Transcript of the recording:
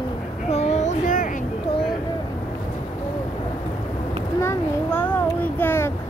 Colder and colder and colder. Mommy, why don't we get a